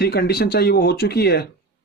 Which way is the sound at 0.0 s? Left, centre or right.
Left.